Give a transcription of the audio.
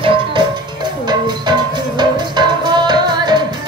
Krishna Krishna Hare.